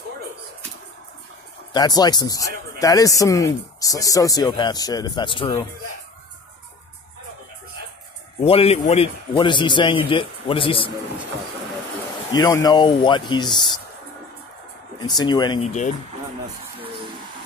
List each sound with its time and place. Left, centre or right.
1.7 s speech: centre
8.4 s a man's voice: left
12.3 s speech: centre
15.0 s speech: centre